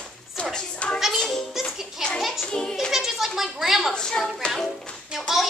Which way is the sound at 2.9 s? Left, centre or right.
Centre.